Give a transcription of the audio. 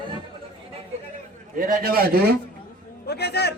ఏ రాజావా చూడు. Okay sir.